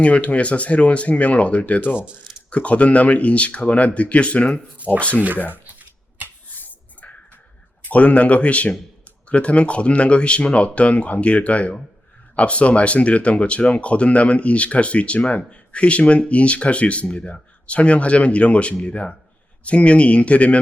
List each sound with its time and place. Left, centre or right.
0.0 s speech: left
5.5 s shuffling cards: right
7.9 s speech: left